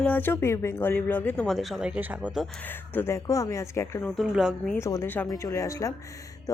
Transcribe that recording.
ভালো আছো। পিউ বেঙ্গলি ব্লগে তোমাদের সবাইকে স্বাগত। তো দেখো, আমি আজকে একটা নতুন ব্লগ নিয়ে তোমাদের সামনে চলে আসলাম। তো।